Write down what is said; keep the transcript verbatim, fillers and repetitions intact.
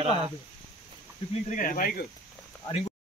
Tripling तरी काय? Bike.